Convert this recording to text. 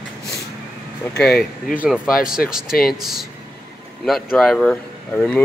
Okay, using a 5/16 nut driver, I